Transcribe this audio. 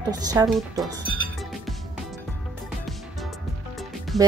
Charutos.